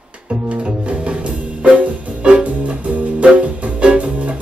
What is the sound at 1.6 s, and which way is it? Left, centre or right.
Music, right.